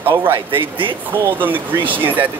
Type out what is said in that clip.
All right, they did call them the Grecians at the